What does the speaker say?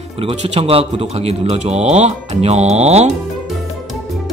그리고 추천과 구독하기 눌러줘. 안녕.